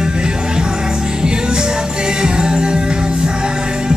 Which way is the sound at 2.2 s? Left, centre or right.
Right.